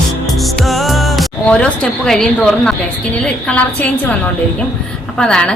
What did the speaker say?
ഓരോ സ്റ്റെപ്പ് കഴിയും തോറും സ്കിന്നിൽ കളർ ചേഞ്ച് വന്നുകൊണ്ടിരിക്കും. അപ്പൊ അതാണ്.